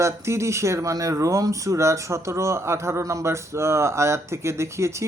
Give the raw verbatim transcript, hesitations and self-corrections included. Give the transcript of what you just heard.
তিরিশের মানে রোম সূরার সতেরো আঠারো নম্বর আয়াত থেকে দেখিয়েছি।